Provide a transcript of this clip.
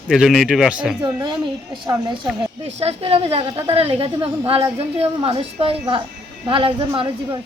এই জন্য ইউটিউবে আসছেন। এই জন্যই আমি ইউটিউবের সামনে এসে বিশ্বাস করে আমি জায়গাটা তারা লেখা তুমি এখন ভালো একজন যদি আমি মানুষ পাই, ভালো একজন মানুষ জীবন।